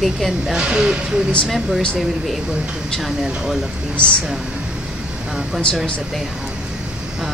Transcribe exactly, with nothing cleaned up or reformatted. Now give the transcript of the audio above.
They can, uh, through, through these members, they will be able to channel all of these uh, uh, concerns that they have.